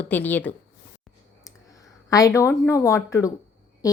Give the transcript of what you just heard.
తెలియదు. I don't know what to do.